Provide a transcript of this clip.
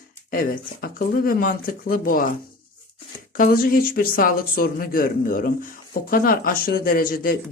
Evet, akıllı ve mantıklı boğa. Kalıcı hiçbir sağlık sorunu görmüyorum. O kadar aşırı derecede.